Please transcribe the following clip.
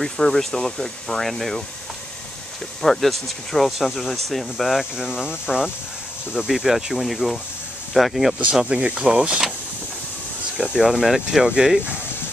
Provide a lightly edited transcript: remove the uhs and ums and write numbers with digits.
Refurbished, they look like brand new. It's got the part distance control sensors I see in the back and then on the front, so they'll beep at you when you go backing up to something, get close. It's got the automatic tailgate.